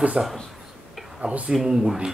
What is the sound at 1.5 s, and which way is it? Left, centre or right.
Speech, centre.